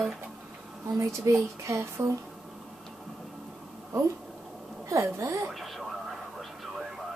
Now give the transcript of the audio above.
I'll need to be careful. Oh, hello there.